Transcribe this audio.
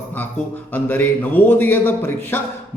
24, ಅಂದರೆ ನವೋದಯದ ಪರೀಕ್ಷಾ.